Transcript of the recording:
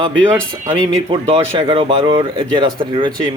viewers, আমি মিরপুর 10, 11, 12-র যে রাস্তাটি রয়েছে, এই